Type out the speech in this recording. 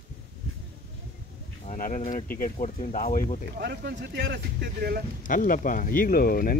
Narendra ticket ಕೊಡ್ತೀನಿ ಅಂತ ಆ ವೈಗೊತ್ತೆ. ವಾರಕ್ಕೊಂದ್ಸತಿ ಯಾರ ಸಿಗ್ತಿದ್ರಿ ಅಲ್ಲ? ಅಲ್ಲಪ್ಪ, ಈಗಲೂ.